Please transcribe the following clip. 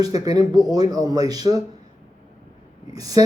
Göztepe'nin bu oyun anlayışı.